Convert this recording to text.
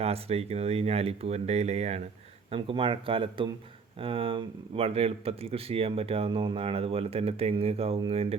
ആശ്രയിക്കുന്നത് ഈ ഞാലിപ്പൂവന്റെ ഇലയാണ്. നമുക്ക് മഴക്കാലത്തും വളരെ എളുപ്പത്തിൽ കൃഷി ചെയ്യാൻ പറ്റാവുന്ന ഒന്നാണ്. അതുപോലെ തന്നെ തെങ്ങ്, കവുങ്ങിന്റെ.